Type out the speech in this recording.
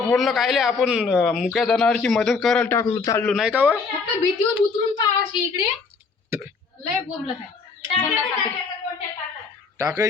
फोडलं कायले? आपण मुक्या जनावरची मदत करायला टाकलो चाललो नाही का व? फक्त भीतीवर उतरून पहा अशी इकडे लय बोंबलत आहे. टाक.